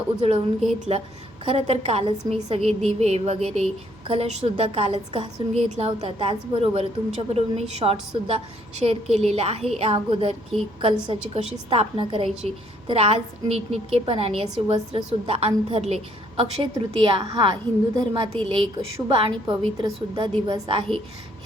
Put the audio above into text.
उजळवून घेतलं. खरं तर कालच मी सगळे दिवे वगैरे कलशसुद्धा कालच घासून घेतला होता. त्याचबरोबर तुमच्याबरोबर मी शॉर्ट्ससुद्धा शेअर केलेलं आहे या अगोदर की कलसाची कशी स्थापना करायची. तर आज नीटनेटकेपणाने असे वस्त्रसुद्धा अंथरले. अक्षय तृतीया हा हिंदू धर्मातील एक शुभ आणि पवित्रसुद्धा दिवस आहे.